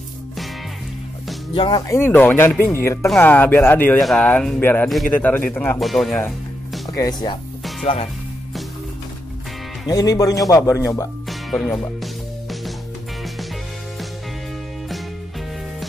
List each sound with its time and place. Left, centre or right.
1.5 s speech: left
1.9 s speech: left
2.7 s speech: left
3.2 s speech: left
4.0 s speech: centre
4.6 s speech: left
4.8 s speech: centre
5.1 s speech: centre
5.8 s speech: centre
6.9 s speech: left
9.8 s speech: left
11.2 s music: centre